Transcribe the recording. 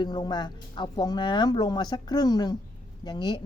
ดึงลงมา เอาฟองน้ำลงมาสักครึ่งหนึ่งอย่างนี้